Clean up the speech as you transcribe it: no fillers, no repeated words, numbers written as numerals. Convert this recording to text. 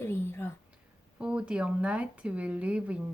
리니라. For the upright will live in